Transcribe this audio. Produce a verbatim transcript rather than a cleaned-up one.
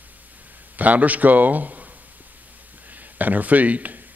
Found her skull and her feet.